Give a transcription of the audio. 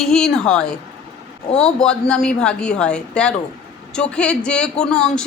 হয় ও বদনামি ভাগী হয়। 13, চোখের যে কোনো অংশে।